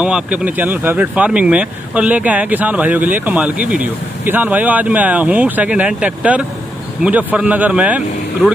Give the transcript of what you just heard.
हूं आपके अपने channel favourite farming में और लेके आए हैं किसान भाइयों के लिए कमाल की वीडियो। किसान भाइयों, आज मैं आया हूं second hand tractor Muzaffarnagar में।